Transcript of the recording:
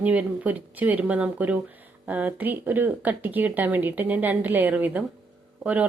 പൊരിച്ച് വരുമ്പോൾ നമുക്കൊരു ഇത്തിരി ഒരു കട്ടിക്ക് കിട്ടാൻ വേണ്ടിയിട്ട് ഞാൻ 2 ലെയർ വീതം ഓരോ.